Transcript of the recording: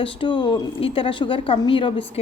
ಅಷ್ಟು ಈ ಥರ ಶುಗರ್ ಕಮ್ಮಿ ಇರೋ ಬಿಸ್ಕೆಟ್.